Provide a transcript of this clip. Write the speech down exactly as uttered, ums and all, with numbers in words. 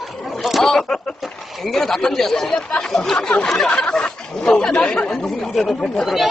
어, 경기는 다 던져야 돼. 무거운데? 무슨 부대에서 대파 들어가.